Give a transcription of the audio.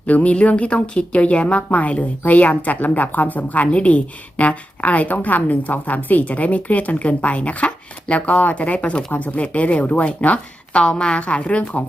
หรือมีเรื่องที่ต้องคิดเยอะแยะมากมายเลย พยายามจัดลำดับความสำคัญให้ดีนะ อะไรต้องทำ1 2 3 4 จะได้ไม่เครียดจนเกินไปนะคะ แล้วก็จะได้ประสบความสำเร็จได้เร็วด้วยเนาะ ต่อมาค่ะเรื่องของ